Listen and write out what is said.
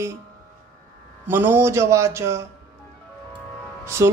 ಮನೋಜವಾಚ.